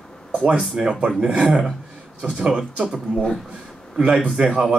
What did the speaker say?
怖いっすね、やっぱりね。ちょっともうライブ前半は。